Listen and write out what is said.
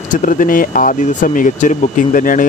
ചിത്രത്തിന് ആദ്യ ദിവസം മികച്ചൊരു ബുക്കിംഗ് തന്നെയാണ്.